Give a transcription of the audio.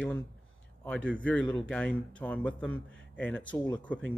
Zealand. I do very little game time with them, and it's all equipping.